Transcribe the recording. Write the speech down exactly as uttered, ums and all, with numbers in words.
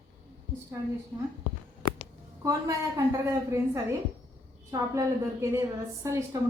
Start చేసిన. Cone మైదాకు అంటారు కదా ఫ్రెండ్స్, అది షాప్లలో దొరికేది. అది అస్సలు ఇష్టం.